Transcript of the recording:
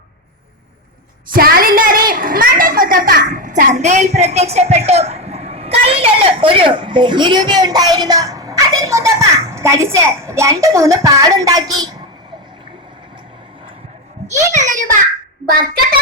ഷാളില്ലാതെ മണ്ടൻ മുത്തപ്പ ചന്തയിൽ പ്രത്യക്ഷപ്പെട്ടു. കയ്യിലൊരു ഒരു വെള്ളി രൂപയുണ്ടായിരുന്നു. അതിൽ മുത്തപ്പ കടിച്ച് 2-3 പാടുണ്ടാക്കി. ഈ വെള്ളരൂപ.